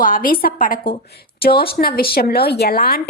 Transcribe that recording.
ఆవేశపడకు. జ్యోత్స్న విషయంలో ఎలాంటి